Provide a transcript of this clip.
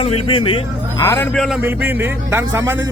పిలిపింది, R&B వాళ్ళని పిలిపింది. దానికి సంబంధించి.